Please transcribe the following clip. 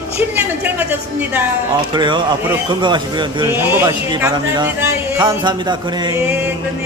10년은 젊어졌습니다. 아, 그래요? 앞으로 건강하시고요. 늘 행복하시기 예, 바랍니다. 감사합니다. 예. 감사합니다. 근행. 예, 근행.